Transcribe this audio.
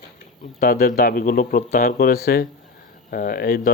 তাদের দাবিগুলো প্রত্যাহার করেছে। এই।